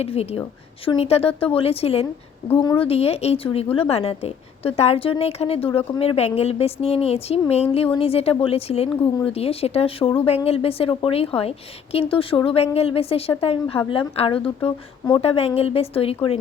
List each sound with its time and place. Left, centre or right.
0.0 s speech: left